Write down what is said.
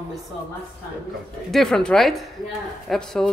We saw last time. Different, right? Yeah. Absolutely.